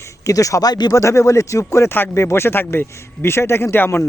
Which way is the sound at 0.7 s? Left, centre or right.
Left.